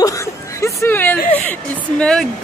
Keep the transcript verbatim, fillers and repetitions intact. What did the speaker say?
It smell, it smell.